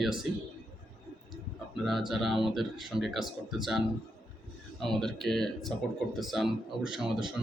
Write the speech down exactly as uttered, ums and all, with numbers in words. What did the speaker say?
আছি। আপনারা যারা আমাদের সঙ্গে কাজ করতে চান, আমাদেরকে সাপোর্ট করতে চান, অবশ্যই আমাদের সঙ্গে।